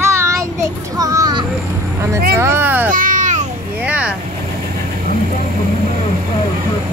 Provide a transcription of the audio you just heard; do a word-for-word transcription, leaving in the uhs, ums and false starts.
On the top. On the We're in the top. sky. Yeah.